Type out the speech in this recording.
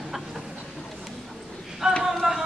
A humba.